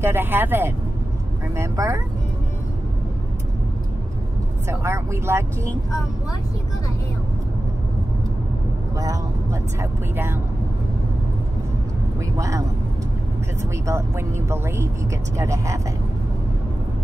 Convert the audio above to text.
Go to heaven, remember? Mm-hmm. So aren't we lucky? What if you go to hell? Well, let's hope we don't. We won't. Because when you believe, you get to go to heaven.